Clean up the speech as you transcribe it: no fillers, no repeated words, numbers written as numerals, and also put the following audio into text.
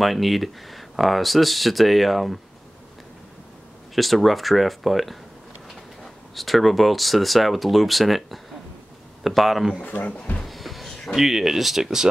Might need. So this is just a rough draft, but it's turbo bolts to the side with the loops in it. The bottom. On the front. Yeah, just stick this.